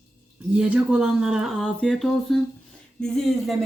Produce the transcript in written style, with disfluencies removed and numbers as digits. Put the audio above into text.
Yiyecek olanlara afiyet olsun. Bizi izlemeye